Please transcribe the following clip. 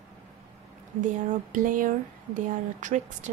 They are a player, they are a trickster.